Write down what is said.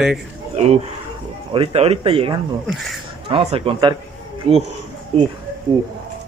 Uf, ahorita llegando. Vamos a contar. Uf, uf, uf.